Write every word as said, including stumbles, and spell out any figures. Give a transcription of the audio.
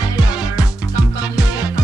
My lover, come come here.